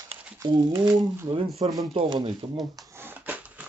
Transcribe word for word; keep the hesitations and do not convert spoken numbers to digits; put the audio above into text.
Улун, ну, він ферментований, тому.